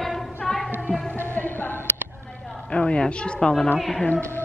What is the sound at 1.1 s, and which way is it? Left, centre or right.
Music, left.